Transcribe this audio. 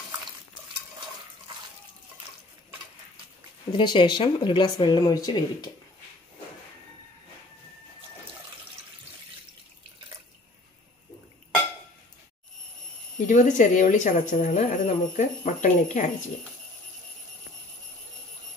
ഇതിനുശേഷം ഒരു ഗ്ലാസ് വെള്ളമൊഴിച്ച് വേവിക്കാം. 20 ചെറിയ ഉള്ളി ചതച്ചതാണ്, അത് നമുക്ക് മട്ടണിലേക്ക് ആഡ് ചെയ്യാം.